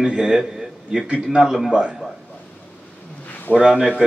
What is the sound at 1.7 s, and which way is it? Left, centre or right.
Speech, right.